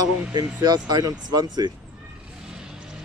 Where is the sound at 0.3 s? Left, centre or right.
Right.